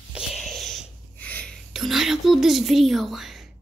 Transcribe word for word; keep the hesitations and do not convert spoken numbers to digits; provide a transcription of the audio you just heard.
Okay. Do not upload this video.